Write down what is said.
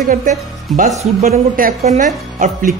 करते हैं, बस शूट बटन को टैप करना है और फ्लिक।